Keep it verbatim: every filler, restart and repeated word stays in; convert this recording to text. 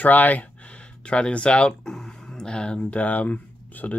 Try, try this out, and um, so.